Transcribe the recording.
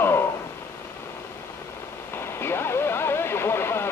Yeah, I heard you 45.